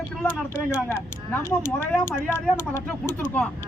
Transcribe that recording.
திருவிழா நடத்துறேங்கிறாங்க. நம்ம முறையா மரியாதையா நம்ம லெட்டர் கொடுத்துருக்கோம்.